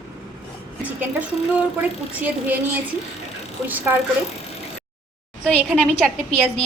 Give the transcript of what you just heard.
চিকেনটা সুন্দর করে কুচিয়ে ধুয়ে নিয়েছি পরিষ্কার করে। তো এখানে আমি 4টে পেঁয়াজ নিয়ে।